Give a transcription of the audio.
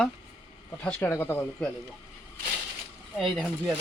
ঠাস করে কথা বলে কুয়া লাগবো। এই দেখেন 2000।